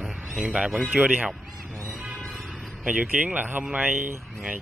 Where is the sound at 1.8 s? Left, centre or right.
Right.